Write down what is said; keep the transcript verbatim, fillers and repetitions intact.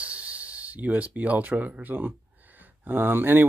U S B Ultra or something. Um, anyway.